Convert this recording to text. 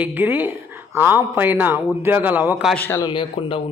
Degree ఆ పైన ఉద్యోగాల అవకాశాలు లేకుండా.